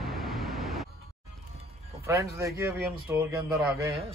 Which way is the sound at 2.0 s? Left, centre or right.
Centre.